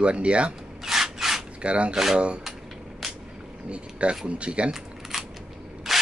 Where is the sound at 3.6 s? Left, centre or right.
Right.